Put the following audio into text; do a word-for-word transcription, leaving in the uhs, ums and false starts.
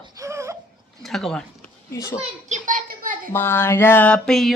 ചാക്കപാട്. ഈശോ. മഴ പെയ്യും.